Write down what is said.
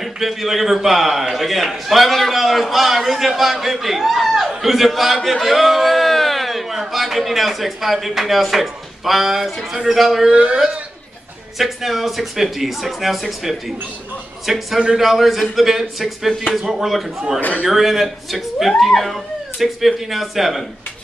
550 looking for five. Again, $500, five. Who's at 550? Who's at 550? Oh, 550 now six. 550 now six. 5, $600. Six now 650. Six now 650. $600 is the bid. 650 is what we're looking for. Now you're in at 650 now. 650 now seven.